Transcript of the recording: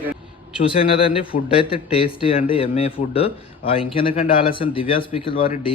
చూసాం కదండి, ఫుడ్ అయితే టేస్టీ అండి, ఎంఏ ఫుడ్. ఇంకెందుకంటే ఆలస్యం, దివ్యాస్ పికిల్ వారి.